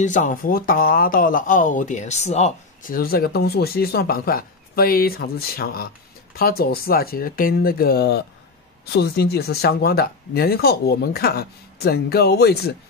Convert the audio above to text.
涨幅达到了2.42。其实这个东数西算板块非常之强啊，它走势啊，其实跟那个数字经济是相关的。然后我们看啊，整个位置。